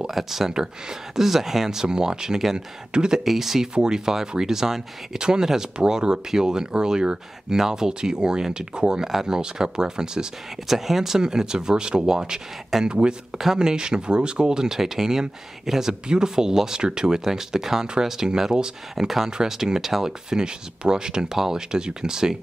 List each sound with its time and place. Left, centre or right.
0.0 s speech: centre
0.5 s speech: centre
3.3 s speech: centre
3.7 s speech: centre
9.0 s speech: centre